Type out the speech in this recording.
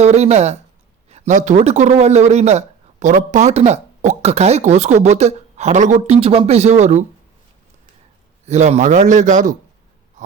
ఎవరైనా, నా తోటి కుర్రవాళ్ళు ఎవరైనా పొరపాటున ఒక్క కాయ కోసుకోబోతే హడలగొట్టించి పంపేసేవారు. ఇలా మగాళ్లే కాదు,